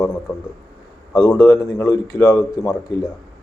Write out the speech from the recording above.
പറഞ്ഞിട്ടുണ്ട്. അതുകൊണ്ട് തന്നെ നിങ്ങളൊരിക്കലും ആ വ്യക്തി മറക്കില്ല.